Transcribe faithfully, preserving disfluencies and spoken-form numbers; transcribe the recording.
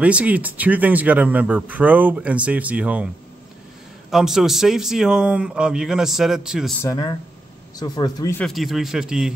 Basically, two things you gotta remember: probe and SafeZHome. Um, so SafeZHome, um, you're gonna set it to the center. So for three fifty, three fifty.